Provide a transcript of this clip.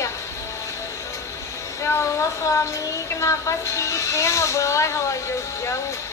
Ya Allah suami, kenapa sih istrinya nggak boleh kalau jauh-jauh?